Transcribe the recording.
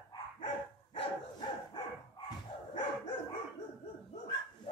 (no speech)